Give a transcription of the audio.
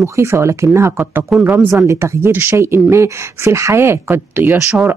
مخيفة، ولكنها قد تكون رمزا لتغيير شيء ما في الحياة. قد يشعر.